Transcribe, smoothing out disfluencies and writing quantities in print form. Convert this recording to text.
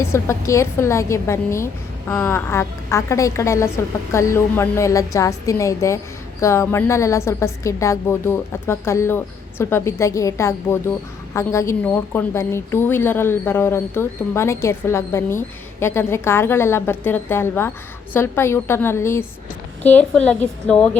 ಸ್ವಲ್ಪ ಕೇರ್ಫುಲ್ಲಾಗಿ ಬನ್ನಿ. ಆ ಕಡೆ ಈ ಕಡೆ ಎಲ್ಲ ಸ್ವಲ್ಪ ಕಲ್ಲು ಮಣ್ಣು ಎಲ್ಲ ಜಾಸ್ತಿನೇ ಇದೆ. ಮಣ್ಣಲ್ಲೆಲ್ಲ ಸ್ವಲ್ಪ ಸ್ಕಿಡ್ ಆಗ್ಬೋದು ಅಥವಾ ಕಲ್ಲು ಸ್ವಲ್ಪ ಬಿದ್ದಾಗ ಏಟಾಗ್ಬೋದು. ಹಾಗಾಗಿ ನೋಡ್ಕೊಂಡು ಬನ್ನಿ. ಟೂ ವೀಲರಲ್ಲಿ ಬರೋರಂತೂ ತುಂಬಾ ಕೇರ್ಫುಲ್ಲಾಗಿ ಬನ್ನಿ, ಯಾಕಂದರೆ ಕಾರ್ಗಳೆಲ್ಲ ಬರ್ತಿರುತ್ತೆ ಅಲ್ವಾ. ಸ್ವಲ್ಪ ಯೂಟರ್ನಲ್ಲಿ ಕೇರ್ಫುಲ್ಲಾಗಿ ಸ್ಲೋಗೆ.